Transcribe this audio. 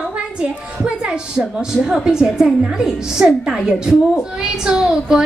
欢节会在什么时候，并且在哪里盛大演出？出一出。